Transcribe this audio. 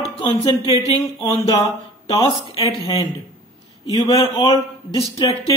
Concentrating on the task at hand. You were all distracted.